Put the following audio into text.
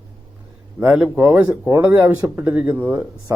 എന്നാലും കോടതി ആവശ്യപ്പെട്ടിരിക്കുന്നത്.